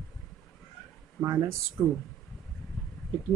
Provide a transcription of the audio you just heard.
minus 2।